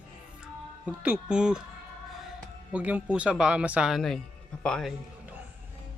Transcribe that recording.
Huwag to po. Huwag yung pusa, baka masanay. Papakain ko to.